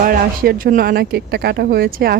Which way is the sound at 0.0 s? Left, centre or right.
Right.